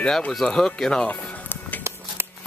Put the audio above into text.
That was a hook and off.